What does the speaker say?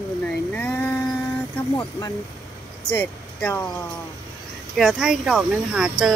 อยู่ไหนนะ ทั้งหมดมัน7 ดอก เดี๋ยวถ้าอีกดอกหนึ่งหาเจอ